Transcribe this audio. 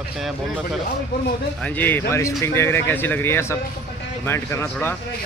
हैं, बोल सर। हाँ जी, हमारी शूटिंग देख रहे हैं, कैसी लग रही है सब कमेंट करना थोड़ा।